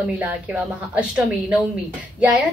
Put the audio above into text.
किंवा महाअष्टमी, नवमी या या.